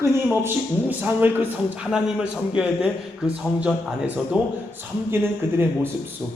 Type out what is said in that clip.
끊임없이 우상을 하나님을 섬겨야 될 그 성전 안에서도 섬기는 그들의 모습 속에.